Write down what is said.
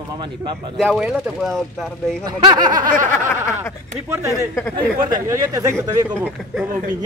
Mamá ni papá, ¿no? De abuelo te puedo adoptar, de hijo no. No importa, no importa, yo te acepto también como mi.